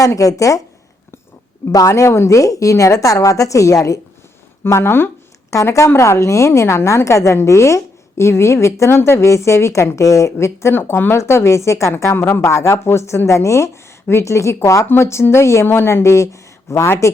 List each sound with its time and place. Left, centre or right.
0.0 s speech: left
1.9 s speech: left
4.6 s speech: left
5.5 s speech: left